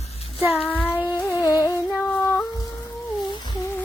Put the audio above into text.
ใจน้อง